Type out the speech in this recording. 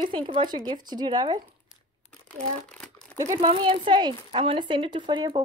You think about your gift? Did you love it? Yeah. Look at mommy and say, I want to send it to Fariya.